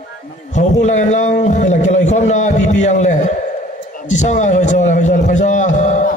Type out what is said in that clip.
Houbung lang en lang, hila kiloikhomna pipi jong le. Chisanga hoijo, hoijo, hoijo.